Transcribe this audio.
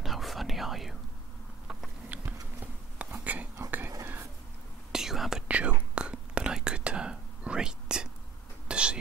How funny are you? Okay. Do you have a joke that I could rate to see?